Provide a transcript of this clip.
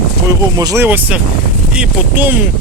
По його можливостях і по тому,